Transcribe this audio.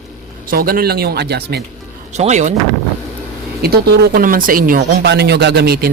So, ganun lang yung adjustment. So, ngayon, ituturo ko naman sa inyo kung paano nyo gagamitin.